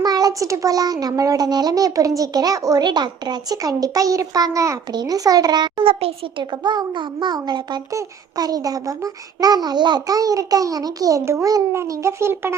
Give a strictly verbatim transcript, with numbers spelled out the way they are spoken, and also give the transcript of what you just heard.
நம்ம அழைச்சிட்டு போலாம், நம்மளோட நிலைமையை புரிஞ்சிக்கிற ஒரு டாக்டராச்சும் கண்டிப்பா இருப்பாங்க அப்படின்னு சொல்றா. அவங்க பேசிட்டு இருக்கப்போ அவங்க அம்மா அவங்கள பார்த்து பரிதாபமா, நான் நல்லா தான் இருக்கேன், எனக்கு எதுவும் இல்லை, நீங்க ஃபீல் பண்ண.